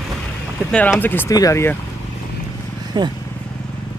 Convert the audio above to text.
कितने आराम से खिंचती हुई जा रही है।